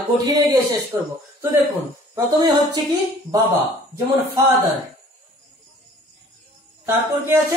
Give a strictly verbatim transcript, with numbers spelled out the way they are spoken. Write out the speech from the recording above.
কঠিনে গিয়ে শেষ করব। তো দেখুন, প্রথমে হচ্ছে কি বাবা, যেমন ফাদার। তারপর কি আছে?